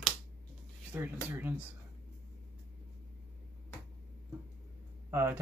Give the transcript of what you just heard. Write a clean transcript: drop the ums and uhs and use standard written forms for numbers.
Surgeons.